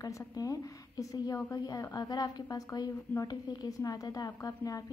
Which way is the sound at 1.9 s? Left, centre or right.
Left.